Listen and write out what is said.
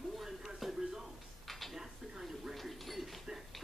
More impressive results. That's the kind of record you'd expect.